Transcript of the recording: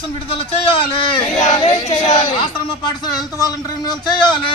విడుదల చేయాలి. ఆశ్రమ పాఠశాల హెల్త్ వాలంటీర్ విడుదల చేయాలి.